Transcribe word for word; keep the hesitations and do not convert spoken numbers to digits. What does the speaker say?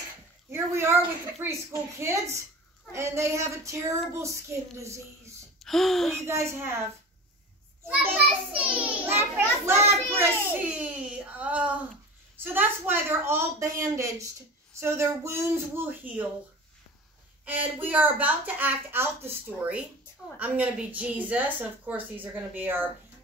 Here we are with the preschool kids, and they have a terrible skin disease. What do you guys have? Leprosy! Leprosy! Leprosy! Oh. So that's why they're all bandaged, so their wounds will heal. And we are about to act out the story. I'm gonna be Jesus. And of course, these are gonna be our